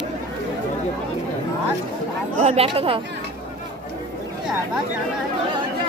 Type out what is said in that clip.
ধর ব্যাগটা ধর।